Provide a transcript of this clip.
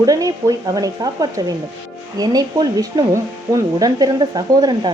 உடனே போய் அவனை காப்பாற்ற வேண்டும். என்னைப் போல் விஷ்ணுவும் உன் உடன் பிறந்த சகோதரன் தான்.